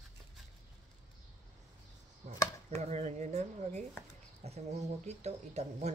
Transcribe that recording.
Bueno, lo rellenamos aquí, hacemos un huequito y también, bueno.